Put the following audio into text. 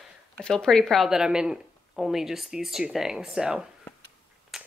I feel pretty proud that I'm in only just these two things, so.